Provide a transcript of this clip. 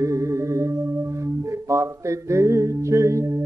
Departe de cei.